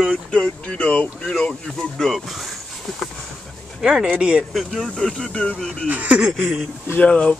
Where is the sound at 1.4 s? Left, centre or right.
Centre.